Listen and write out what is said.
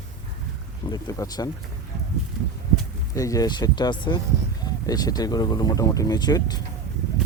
দেখতে পাচ্ছেন এই যে শেডটা আছে, এই শেডের গরুগুলো মোটামুটি ম্যাচিউরড।